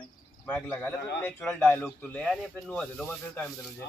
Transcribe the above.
Mic लगा ले, फिर नेचुरल डायलॉग तो ले यार, फिर नुआ दे लो, फिर काय मतलब।